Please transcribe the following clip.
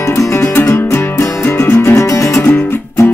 (no speech)